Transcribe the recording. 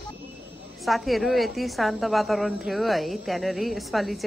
साथीहरू, यति शान्त वातावरण थियो है त्यहाँनिर। यसपालि चाहिँ।